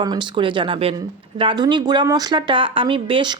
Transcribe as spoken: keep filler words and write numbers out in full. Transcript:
Comments করে জানাবেন। রাঁধুনি গুঁড়া মশলাটা আমি বেশ।